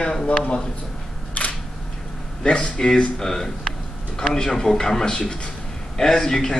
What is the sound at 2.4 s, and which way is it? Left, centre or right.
Speech, left.